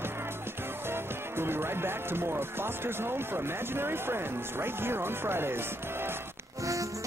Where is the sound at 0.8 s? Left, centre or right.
Right.